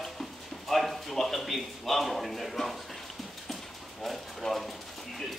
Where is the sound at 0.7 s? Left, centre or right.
Centre.